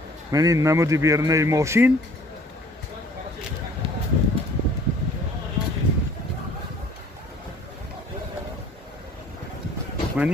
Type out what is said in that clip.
Ман ин намуди берунаи мошин.